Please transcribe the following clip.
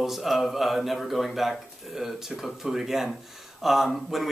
Of never going back to cook food again. When we